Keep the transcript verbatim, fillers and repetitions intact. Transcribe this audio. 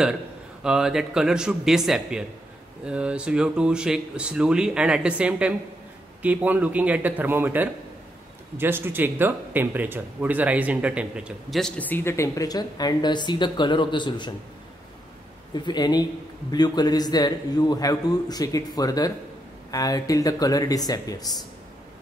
Uh, that color should disappear. Uh, so you have to shake slowly and at the same time keep on looking at the thermometer just to check the temperature. What is the rise in the temperature? Just see the temperature and uh, see the color of the solution. If any blue color is there, you have to shake it further uh, till the color disappears.